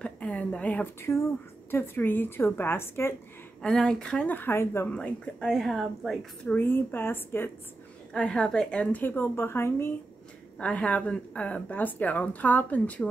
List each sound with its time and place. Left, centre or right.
0.0 s a sound: centre
1.1 s a woman's voice: left
3.6 s a woman's voice: centre
4.2 s a woman's voice: left
4.8 s a woman's voice: centre
5.4 s speech: centre
6.4 s a woman's voice: left
8.1 s a woman's voice: centre
8.9 s speech: left
10.6 s speech: centre